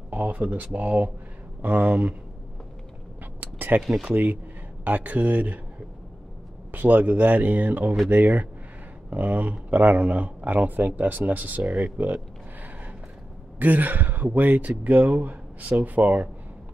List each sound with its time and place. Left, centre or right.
0.1 s speech: right
3.3 s a sound: right
3.8 s speech: centre
4.1 s speech: right
6.7 s speech: right
13.6 s speech: right